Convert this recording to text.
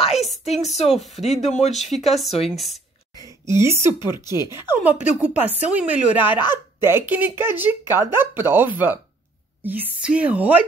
Mais tem sofrido modificações. Isso porque há uma preocupação em melhorar a técnica de cada prova. Isso é ótimo!